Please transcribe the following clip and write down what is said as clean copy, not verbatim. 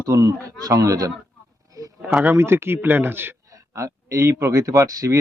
নতুন সংযোজন। আগামীতে কি প্ল্যান আছে? এই প্রকৃতি পাঠ শিবির।